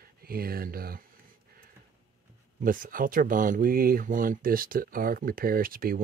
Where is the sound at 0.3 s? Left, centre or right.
Right.